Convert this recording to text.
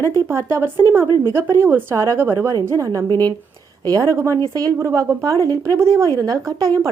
பார்த்து அவர் சினிமாவில் மிகப்பெரிய ஒரு ஸ்டாராக வருவார் என்று நான் நம்பினேன். ஏ.ஆர். ரகுமான் இசையில் உருவாகும் பாடலில் பிரபுதேவா இருந்தால் கட்டாயம்.